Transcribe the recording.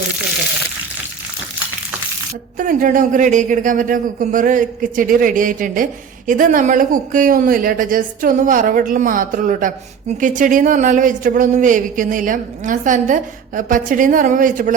10 minute കൊണ്ട് നമുക്ക് റെഡിയാക്കി എടുക്കാൻ പറ്റുന്ന കുക്കുംബർ കിച്ചടി റെഡി ആയിട്ടുണ്ട്. ഇത് നമ്മൾ കുക്ക് ചെയ്യൊന്നുമില്ല കേട്ടോ, ജസ്റ്റ് ഒന്ന് വറവിടൽ മാത്രമേ ഉള്ളൂ കേട്ടോ. കിച്ചടി എന്ന് പറഞ്ഞാൽ വെജിറ്റബിൾ ഒന്നും വേവിക്കുന്നില്ല. ആ സ്ഥാനത്ത് പച്ചടി എന്ന് പറയുമ്പോൾ വെജിറ്റബിൾ.